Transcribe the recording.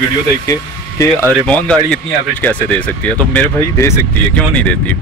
Video देख के कि रिबॉन गाड़ी इतनी एवरेज कैसे दे सकती है, तो मेरे भाई दे सकती है, क्यों नहीं देती।